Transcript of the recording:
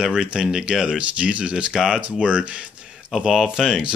Everything together. It's Jesus, it's God's word of all things.